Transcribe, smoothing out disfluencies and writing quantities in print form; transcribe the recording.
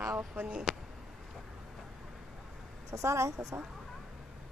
好，我扶你。手手来，手手。